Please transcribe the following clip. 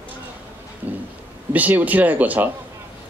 विषय उठिरहेको छ।